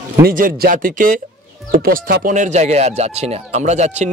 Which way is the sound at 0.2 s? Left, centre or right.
Right.